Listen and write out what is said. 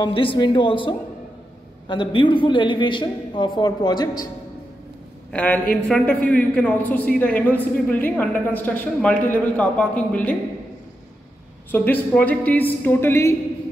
From this window also, and the beautiful elevation of our project. And in front of you, you can also see the MLCP building under construction, multi-level car parking building. So this project is totally